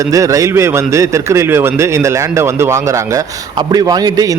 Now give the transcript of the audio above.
Railway வந்து தெற்கு railway வந்து இந்த லேண்டை வந்து வாங்குறாங்க. அப்படி வாங்கிட்டு.